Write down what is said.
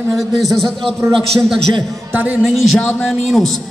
Lidmi ze ZL Production, takže tady není žádné mínus.